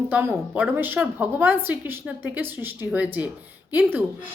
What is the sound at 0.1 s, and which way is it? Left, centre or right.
A woman's voice, right.